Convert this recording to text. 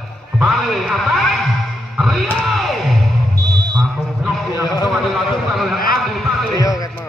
Kembali atas Rio. Satu blok yang coba dilakukan oleh Adi tadi.